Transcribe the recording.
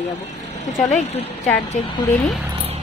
যাব। তো চলো একটু চার্চে ঘুরে নিই।